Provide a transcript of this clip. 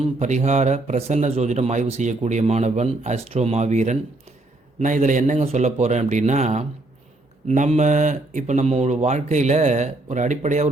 பரிகார பிரசன்ன ஜோதிடம் ஆய்வு செய்யக்கூடிய மாணவன் அஸ்ட்ரோ மாவீரன். நான் இதில் என்னங்க சொல்ல போகிறேன் அப்படின்னா, நம்ம இப்போ நம்ம ஒரு வாழ்க்கையில் ஒரு அடிப்படையாக ஒரு